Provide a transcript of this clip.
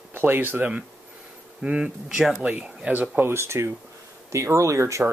Plays them gently as opposed to the earlier